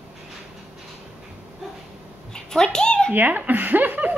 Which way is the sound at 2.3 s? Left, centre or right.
Centre.